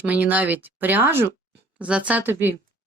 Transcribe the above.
Мені навіть пряжу. За це тобі.